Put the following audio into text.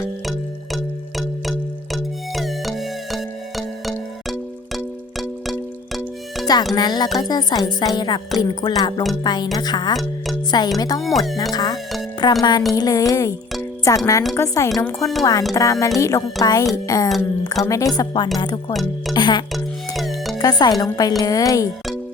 จากนั้นเราก็จะใส่ไซรัปกลิ่นกุหลาบลงไปนะคะ ใส่ไม่ต้องหมดนะคะ ประมาณนี้เลย จากนั้นก็ใส่นมข้นหวานตรามะลิลงไป เขาไม่ได้สปอนนะทุกคน ก็ใส่ลงไปเลย